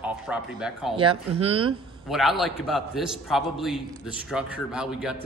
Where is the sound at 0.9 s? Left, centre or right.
Centre.